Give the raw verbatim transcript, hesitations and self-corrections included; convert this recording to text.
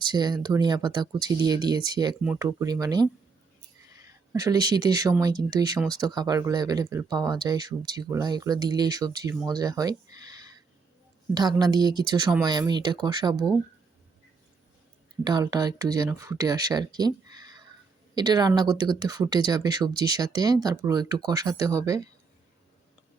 ধনিয়া পাতা কুচি দিয়ে দিয়েছি এক মুঠো পরিমাণে। আসলে শীতের সময় কিন্তু এই সমস্ত খাবারগুলো অ্যাভেলেবেল পাওয়া যায়, সবজিগুলো, এগুলো দিলেই সবজির মজা হয়। ঢাকনা দিয়ে কিছু সময় আমি এটা কষাবো, ডালটা একটু যেন ফুটে আসে আর কি। এটা রান্না করতে করতে ফুটে যাবে সবজির সাথে, তারপরও একটু কষাতে হবে।